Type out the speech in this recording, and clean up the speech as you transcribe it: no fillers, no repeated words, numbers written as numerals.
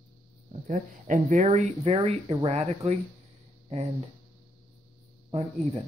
Okay, and very, very erratically and uneven.